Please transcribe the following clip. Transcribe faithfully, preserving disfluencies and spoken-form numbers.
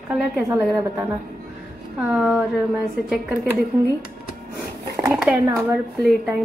Colour कैसा लग रहा है बताना, और मैं इसे चेक करके देखूँगी। ये ten hour play time.